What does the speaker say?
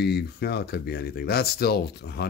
No, it could be anything. That's still